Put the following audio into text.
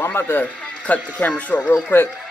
I'm about to cut the camera short real quick.